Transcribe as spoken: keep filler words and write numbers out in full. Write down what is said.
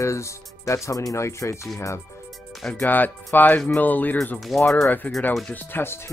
Is, that's how many nitrates you have. I've got five milliliters of water. I figured I would just test.